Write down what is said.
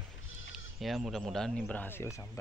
Ya, mudah-mudahan ini berhasil sampai.